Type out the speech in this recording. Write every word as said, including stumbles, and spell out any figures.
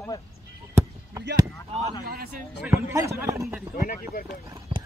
मिल गया। कोई ना कीपर कोई।